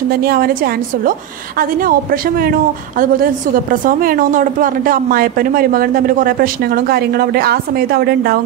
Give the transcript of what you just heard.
തന്നെ ആവാനേ ചാൻസ് ഉള്ളൂ. അതിന് ഓപ്പറേഷൻ വേണോ അതുപോലെ തന്നെ സുഖപ്രസവം വേണോ എന്ന് അവിടെ പറഞ്ഞിട്ട് അമ്മായപ്പനും മരുമകനും തമ്മിൽ കുറേ പ്രശ്നങ്ങളും കാര്യങ്ങളും അവിടെ ആ സമയത്ത് അവിടെ ഉണ്ടാവും.